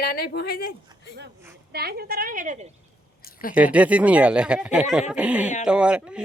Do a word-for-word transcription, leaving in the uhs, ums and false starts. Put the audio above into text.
નહીં ભૂહાઈ જાય. હેઠેથી નહીં હાલે તમારે.